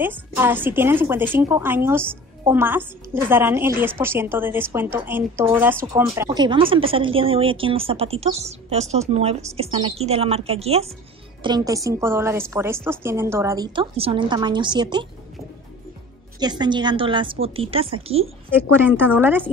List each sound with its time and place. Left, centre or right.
0.0 s a woman's voice: centre
16.3 s speech: centre
18.7 s a woman's voice: centre